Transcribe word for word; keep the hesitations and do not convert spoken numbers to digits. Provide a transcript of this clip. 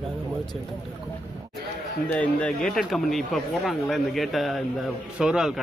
முயற்சி எடுத்துக்கிட்டு இருக்கோம். இந்த இந்த கேட்டட் கம்பெனி இப்போ போடுறாங்களே இந்த கேட்டை, இந்த சோர்வால்.